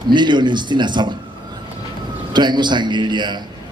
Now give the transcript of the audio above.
Milioni 67 twaengosangereria.